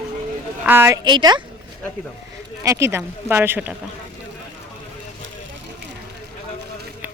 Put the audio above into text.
আর এইটা একই দাম। একই দাম, 1200 টাকা।